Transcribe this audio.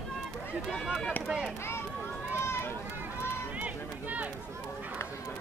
She just walked up the bed. Scrimmage the other day.